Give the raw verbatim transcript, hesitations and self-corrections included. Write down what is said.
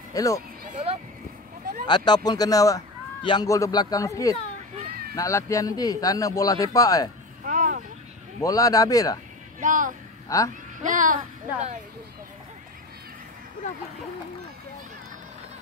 Elok. Ataupun kena tiang gol di belakang sikit. Nak latihan nanti. Sana bola sepak eh. Ha. Bola dah habis dah? Dah. Ha? Dah. Dah.